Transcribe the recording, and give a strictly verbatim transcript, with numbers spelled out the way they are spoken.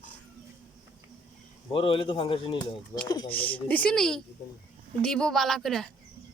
বড় হইলে তো ফাঙ্গাসি নিল। দিছি নি? দিব বালা করে।